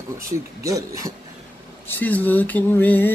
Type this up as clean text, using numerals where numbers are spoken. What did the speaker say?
She could get it. She's looking real.